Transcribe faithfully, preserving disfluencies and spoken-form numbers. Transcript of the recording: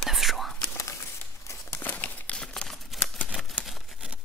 neuf juin.